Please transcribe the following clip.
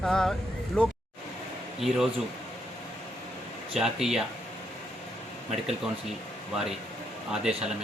ఈరోజు జాతీయ medical council వారి ఆదేశాల.